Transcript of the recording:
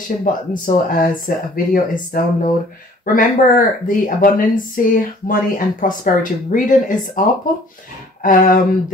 Button so as a video is downloaded. Remember, the abundance, money and prosperity reading is up.